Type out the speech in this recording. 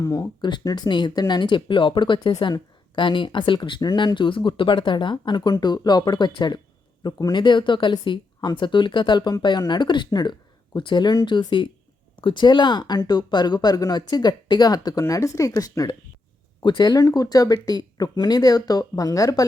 అమ్మో, కృష్ణుడి స్నేహితుడినని చెప్పి లోపలికి వచ్చేశాను, కానీ అసలు కృష్ణుడు నన్ను చూసి గుర్తుపడతాడా అనుకుంటూ లోపలికొచ్చాడు. రుక్మిణీదేవితో కలిసి హంసతూలికా తల్పంపై ఉన్నాడు కృష్ణుడు. కుచేలుని చూసి కుచేలా అంటూ పరుగు పరుగున వచ్చి గట్టిగా హత్తుకున్నాడు శ్రీకృష్ణుడు. కుచేలుని కూర్చోబెట్టి రుక్మిణీదేవితో బంగారు.